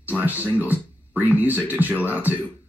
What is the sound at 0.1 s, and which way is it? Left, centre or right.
Speech, right.